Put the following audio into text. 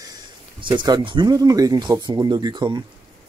Ist jetzt gerade ein Krümel oder ein Regentropfen runtergekommen?